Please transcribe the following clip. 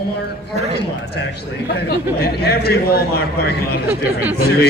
Walmart parking lots, actually. And every Walmart parking lot is different, believe